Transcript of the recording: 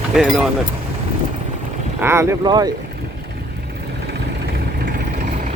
แน่นอนเลย เรียบร้อย